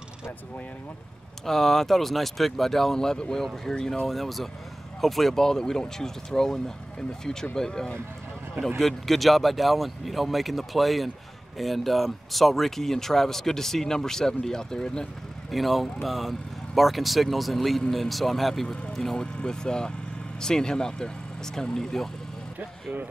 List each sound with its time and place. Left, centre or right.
1.4 s speech: centre
4.1 s speech: centre
15.5 s speech: centre